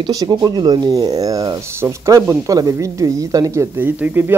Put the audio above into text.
Tó ṣe kókó jùlọ ni subscribe button tó wà lábẹ́ fídíò yìí ta ní kí ẹ tẹ̀ yìí, torí pé bí.